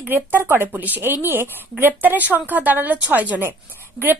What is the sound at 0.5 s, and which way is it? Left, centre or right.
A woman's voice, right.